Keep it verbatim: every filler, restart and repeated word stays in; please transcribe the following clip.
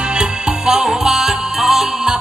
เฝ้าบ้านน้องนับ